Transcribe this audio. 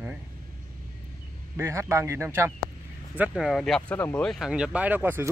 Đấy. BH 3500 rất là đẹp, rất là mới, hàng Nhật bãi đã qua sử dụng.